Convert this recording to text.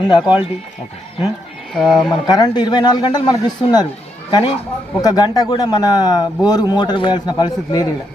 ఉందా క్వాలిటీ? మన కరెంటు 24 గంటలు మనకి ఇస్తున్నారు, కానీ ఒక గంట కూడా మన బోరు మోటార్ పోయాల్సిన పరిస్థితి లేదు ఇక్కడ.